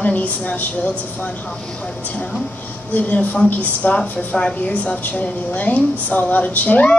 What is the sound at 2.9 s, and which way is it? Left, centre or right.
A woman's voice, left.